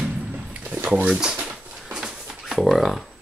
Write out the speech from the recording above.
The cords for